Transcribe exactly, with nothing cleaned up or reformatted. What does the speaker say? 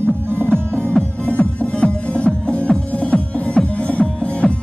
(no speech)